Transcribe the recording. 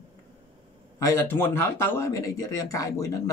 ហើយតែធ្ងន់ហើយទៅហើយមានអីទៀតរាងកាយមួយហ្នឹង។